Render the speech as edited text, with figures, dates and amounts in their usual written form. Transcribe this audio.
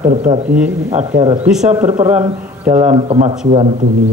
Berbagi agar bisa berperan dalam kemajuan dunia.